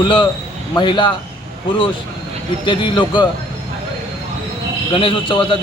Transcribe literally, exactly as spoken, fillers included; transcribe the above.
मुलं, महिला, पुरुष इत्यादी लोक गणेश उत्सवाचा.